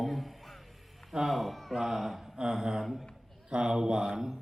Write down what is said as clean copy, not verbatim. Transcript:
ข้าวปลาอาหารคาวหวาน